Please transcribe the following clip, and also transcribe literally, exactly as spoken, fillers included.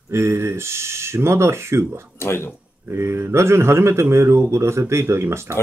えー、島田日向さん。はい、どうも。えー、ラジオに初めてメールを送らせていただきました。